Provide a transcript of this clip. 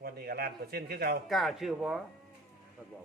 วันนี้ก็ล้านเปอร์เซ็นต์คือเก่า กล้าชื่อบ่ เพิ่นบอก